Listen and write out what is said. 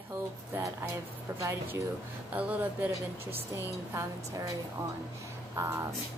I hope that I have provided you a little bit of interesting commentary on